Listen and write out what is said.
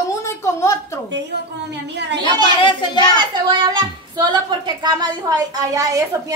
Con uno y con otro. Te digo como mi amiga la Ya parece ya. Te voy a hablar. Solo porque Cama dijo allá eso.